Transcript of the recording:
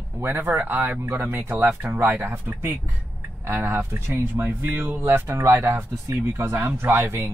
Whenever I'm gonna make a left and right, I have to pick and I have to change my view. Left and right I have to see because I am driving.